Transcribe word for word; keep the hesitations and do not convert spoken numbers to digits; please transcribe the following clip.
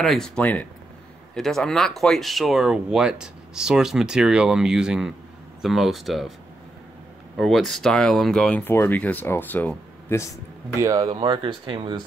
To explain it. It does. I'm not quite sure what source material I'm using the most of, or what style I'm going for, because also this the uh, the markers came with this.